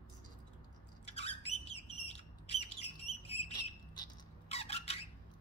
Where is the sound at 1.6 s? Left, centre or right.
Centre.